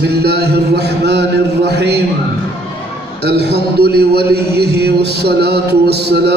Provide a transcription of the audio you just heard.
Bismillahirrahmanirrahim. Elhamdülillahi ve salatu.